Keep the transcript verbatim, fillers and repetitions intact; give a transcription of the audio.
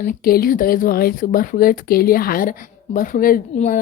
आणि केली सुद्धा गाईज बघायचं भरपूर गाईज केली हार भरपूर गाईज तुम्हाला.